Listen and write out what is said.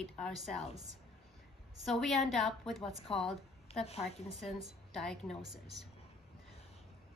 Ourselves. So we end up with what's called the Parkinson's diagnosis.